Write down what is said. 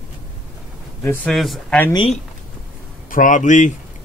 This is Annie, probably.